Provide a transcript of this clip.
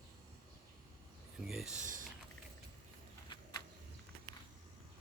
Yan guys.